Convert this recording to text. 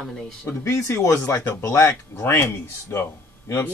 But the BET Awards is like the black Grammys, though. You know what I'm